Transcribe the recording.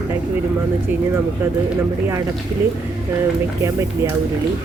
ഉണ്ടാക്കി വരുമ്പോഴെന്ന് വെച്ച് കഴിഞ്ഞാൽ നമുക്കത് നമ്മുടെ ഈ അടപ്പിൽ വെക്കാൻ പറ്റില്ല ആ ഉരുളി.